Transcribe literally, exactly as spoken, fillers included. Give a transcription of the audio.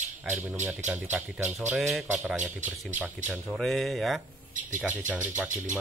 Air minumnya diganti pagi dan sore, kotorannya dibersihin pagi dan sore ya. Dikasih jangkrik pagi lima.